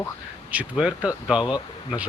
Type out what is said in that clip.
Четверта дала, на жаль,